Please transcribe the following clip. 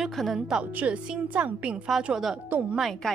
可能导致心脏病发作的动脉钙。